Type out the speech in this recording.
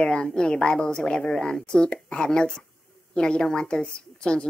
Your Bibles or whatever, keep, have notes. You don't want those changing.